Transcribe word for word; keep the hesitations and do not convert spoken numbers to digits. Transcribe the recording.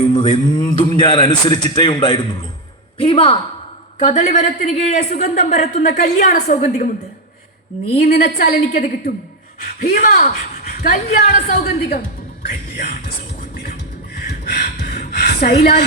എന്തും ഞാൻ അനുസരിച്ചിട്ടേ ഉണ്ടായിരുന്നുള്ളൂ. ഭീമ, കദളിവനത്തിന് കീഴെ സുഗന്ധം പരത്തുന്ന കല്യാണ സൗഗന്ധികമുണ്ട്. നീ നിനച്ചാൽ എനിക്കത് കിട്ടും. ഭീമ, കല്യാണ സൗഗന്ധികം. കല്യാണ സൗഗന്ധികം. ശൈലാ.